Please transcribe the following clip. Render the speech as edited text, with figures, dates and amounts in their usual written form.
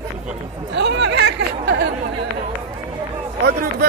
Arruma minha cara. Rodrigo, vem.